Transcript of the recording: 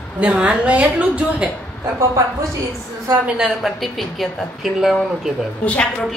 ને હાલ એટલું જ જોહે. તાર પપ્પાને પૂછી, સ્વામિનારાયણમાં ટિફિન કહેતા. ટિફિન લાવવાનું કહેતા હતા. હું શાક રોટલી.